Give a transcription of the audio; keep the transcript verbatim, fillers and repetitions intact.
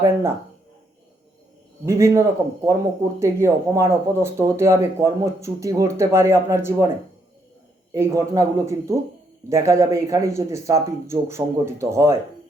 না। বিভিন্ন রকম কর্ম করতে গিয়ে অপমান অপদস্থ হতে হবে, কর্মচ্যুতি ঘটতে পারে আপনার জীবনে। এই ঘটনাগুলো কিন্তু দেখা যাবে এখানেই যদি শ্রাপিত যোগ সংগঠিত হয়।